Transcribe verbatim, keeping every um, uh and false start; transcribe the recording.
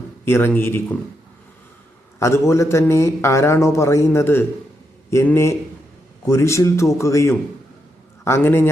ഇറങ്ങിയിരിക്കുന്നു. അതുപോലെ തന്നെ ആരാണോ പറയുന്നത് എന്നെ കുരിശിൽ തൂക്കുകയും അങ്ങനെ.